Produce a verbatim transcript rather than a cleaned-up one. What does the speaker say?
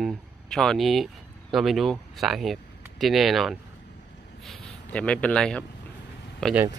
ช่อนี้ก็ไม่รู้สาเหตุที่แน่นอน แต่ไม่เป็นไรครับ ก็ยัง